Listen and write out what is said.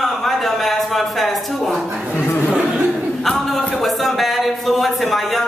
My dumb ass run fast to him. I don't know if it was some bad influence in my young